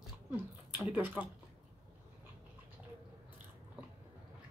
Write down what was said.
Лепешка.